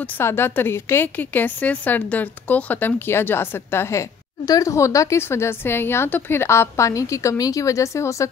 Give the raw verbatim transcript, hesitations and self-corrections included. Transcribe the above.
कुछ सादा तरीक़े कि कैसे सर दर्द को ख़त्म किया जा सकता है। दर्द होता किस वजह से है? या तो फिर आप पानी की कमी की वजह से हो सकता।